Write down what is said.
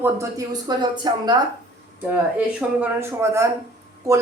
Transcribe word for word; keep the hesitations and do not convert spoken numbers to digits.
পদ্ধতি ইউজ করে হচ্ছে আমরা আহ, এই সমীকরণের সমাধান।